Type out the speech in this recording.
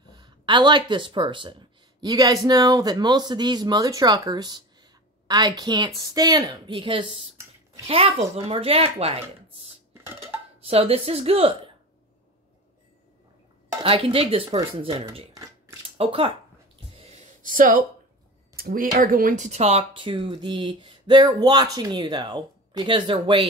I like this person. You guys know that most of these mother truckers, I can't stand them because half of them are jackwagons. So this is good. I can dig this person's energy. Okay. So we are going to talk to the... They're watching you, though, because they're waiting.